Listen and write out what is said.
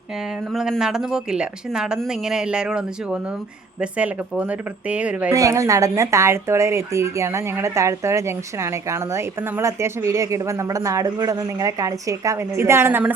നമ്മളങ്ങനെ നടന്നു പോക്കില്ല, പക്ഷെ നടന്ന് ഇങ്ങനെ എല്ലാവരും കൂടെ ഒന്നിച്ച് പോകുന്നതും ബസ്സിലൊക്കെ പോകുന്ന ഒരു പ്രത്യേക ഒരു വൈബ്. ഞങ്ങൾ നടന്ന് താഴത്തോടെ എത്തിയിരിക്കുകയാണ്. ഞങ്ങളുടെ താഴത്തോഴ ജംഗ്ഷനാണ് കാണുന്നത്. ഇപ്പം നമ്മൾ അത്യാവശ്യം വീഡിയോ ഒക്കെ ഇടുമ്പോൾ നമ്മുടെ നാടും കൂടെ ഒന്ന് നിങ്ങളെ കാണിച്ചേക്കാം എന്ന്. ഇതാണ് നമ്മുടെ.